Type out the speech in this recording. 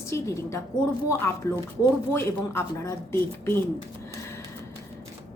রিডিংটা করব, আপলোড করব এবং আপনারা দেখবেন।